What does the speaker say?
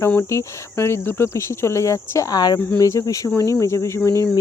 মোটামুটি দুটো পিসি চলে যাচ্ছে। আর মেজো পিসিমণির।